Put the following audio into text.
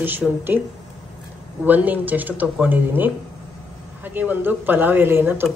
ಶುಂಠಿ 1 ಇಂಚಷ್ಟು ತಗೊಂಡಿದ್ದೀನಿ. ಹಾಗೆ ಒಂದು ಪಲಾವ್ ಎಲೆಯನ್ನು.